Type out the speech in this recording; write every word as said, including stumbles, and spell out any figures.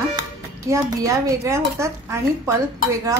या बिया वेगळ्या होतात आणि पल्प वेगळा.